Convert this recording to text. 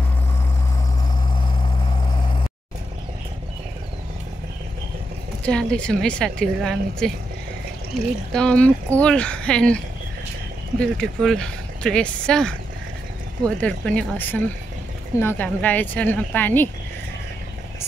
जाँदैछौँ है साथीहरू हामी चाहिँ। एकदम कुल and beautiful place छ। वेदर पनि असम, न घाम लागेछ न पानी।